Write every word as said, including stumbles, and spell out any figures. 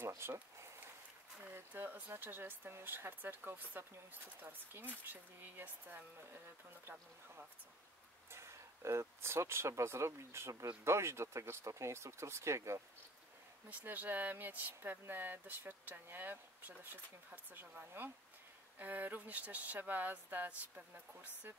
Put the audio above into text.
Znaczy? To oznacza, że jestem już harcerką w stopniu instruktorskim, czyli jestem pełnoprawnym wychowawcą. Co trzeba zrobić, żeby dojść do tego stopnia instruktorskiego? Myślę, że mieć pewne doświadczenie, przede wszystkim w harcerzowaniu. Również też trzeba zdać pewne kursy.